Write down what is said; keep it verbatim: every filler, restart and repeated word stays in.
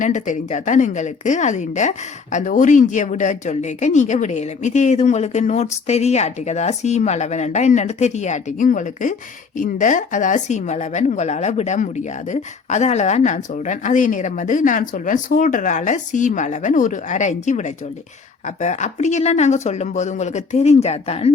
என்னென்று தெரிஞ்சால் தான் எங்களுக்கு அது அந்த ஒரு இஞ்சியை விட சொல்லிக்க நீங்கள் விடையலாம். இதே இது உங்களுக்கு நோட்ஸ் தெரியாட்டிக்கு, அதாவது சீம் அளவன்டா என்னென்னு தெரியாட்டிக்கு உங்களுக்கு இந்த அதாவது சீம் அளவன் உங்களால் விட முடியாது. அதால தான் நான் சொல்கிறேன். அதே நேரம் வந்து நான் சொல்வேன், சோல்டரால் சீம் அளவன் ஒரு அரை இஞ்சி விட சொல்லி. அப்போ அப்படியெல்லாம் நாங்கள் சொல்லும்போது உங்களுக்கு தெரிஞ்சால் தான்.